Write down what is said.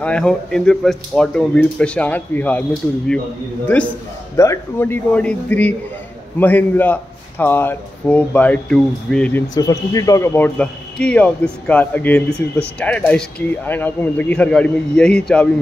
आया हूँ इंद्रप्रस्थ ऑटोमोबाइल प्रशांत विहार में to review this the 2023 Mahindra Thar 4x2 variant. So if I quickly talk about the key of this car, again this is the standardized key and आपको मतलब कि हर गाड़ी में यही चाबी।